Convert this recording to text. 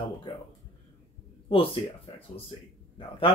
Will go. We'll see, FX, we'll see. Now, without